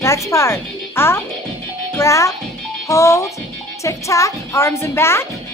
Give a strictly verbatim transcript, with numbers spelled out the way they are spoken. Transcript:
Next part, up, grab, hold, tick-tack, arms and back.